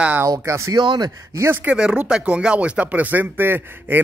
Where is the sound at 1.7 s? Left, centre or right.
Centre; by 4.0 s right.